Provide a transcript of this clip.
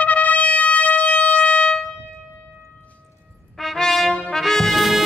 (no speech)